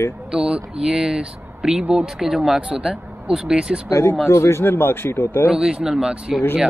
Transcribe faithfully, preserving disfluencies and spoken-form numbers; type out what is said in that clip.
तो ये pre boards के जो मार्क्स होता है उस बेसिस पे वो provisional marksheet होता है, प्रोविजनल मार्कशीट।